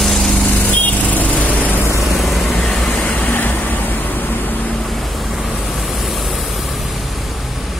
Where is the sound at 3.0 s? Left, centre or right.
Left.